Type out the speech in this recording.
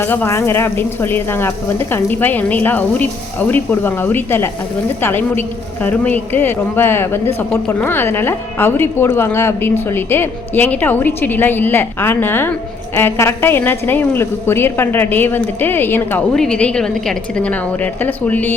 வாங்குறேன் அப்படின்னு சொல்லியிருந்தாங்க. அப்போ வந்து கண்டிப்பாக எண்ணெயில் அவுரி போடுவாங்க. அவுரி தலை அது வந்து தலைமுடி கருமைக்கு ரொம்ப வந்து சப்போர்ட் பண்ணும். அதனால் அவுரி போடுவாங்க அப்படின்னு சொல்லிட்டு என்கிட்ட அவுரி செடிலாம் இல்லை. ஆனால் கரெக்டாக என்னாச்சுன்னா இவங்களுக்கு கொரியர் பண்ணுற டே வந்துட்டு எனக்கு அவுரி விதைகள் வந்து கிடச்சிதுங்க. நான் ஒரு இடத்துல சொல்லி